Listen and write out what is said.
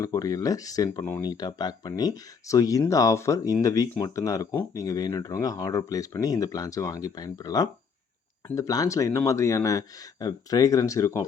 கொரியரில் send பண்ணுவோம், நீட்டாக back பண்ணி. ஸோ இந்த ஆஃபர் இந்த வீக் மட்டும்தான் இருக்கும். நீங்கள் வேணுன்றவங்க ஆர்டர் ப்ளேஸ் பண்ணி இந்த பிளான்ஸை வாங்கி பயன்பெறலாம். இந்த பிளான்ஸில் என்ன மாதிரியான ஃப்ரேக்ரன்ஸ் இருக்கும்?